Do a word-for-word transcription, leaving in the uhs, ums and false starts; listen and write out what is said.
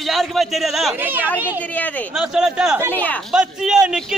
யாருக்குமே தெரியாதா? யாருக்கும் தெரியாது. நான் சொல்லட்டா? சொல்லியா. பஸ்ஸியா நிக்கு.